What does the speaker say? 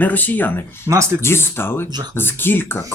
Не росіяни. Наслідки Дістали з кілька.